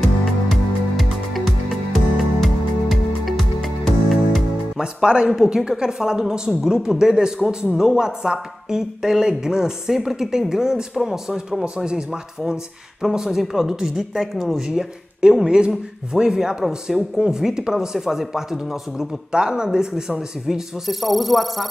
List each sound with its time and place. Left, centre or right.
0.5 s music: centre
4.7 s speech: centre
5.4 s a woman's voice: centre
13.0 s speech: centre